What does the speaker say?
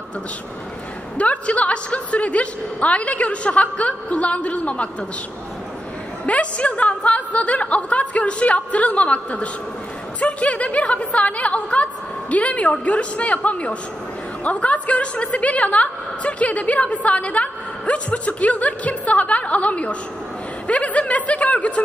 4 yılı aşkın süredir aile görüşü hakkı kullandırılmamaktadır. 5 yıldan fazladır avukat görüşü yaptırılmamaktadır. Türkiye'de bir hapishaneye avukat giremiyor, görüşme yapamıyor. Avukat görüşmesi bir yana Türkiye'de bir hapishaneden 3,5 yıldır kimse haber alamıyor. Ve bizim meslek örgütümüz